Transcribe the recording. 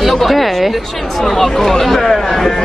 Okej. Det känns nog alkoholen.